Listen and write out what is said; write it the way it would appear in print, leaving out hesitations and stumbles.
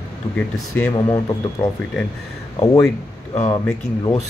to get the same amount of the profit and avoid making losses.